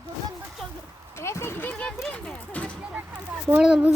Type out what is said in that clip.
Evde gideyim getireyim mi? Bu arada bu.